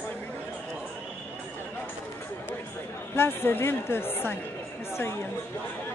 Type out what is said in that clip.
Place de l'île de Sein, SEIN.